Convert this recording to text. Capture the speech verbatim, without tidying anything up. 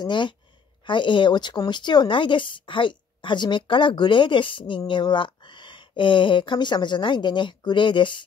ね。はい、えー、落ち込む必要ないです。はい。初めからグレーです、人間は。えー、神様じゃないんでね、グレーです。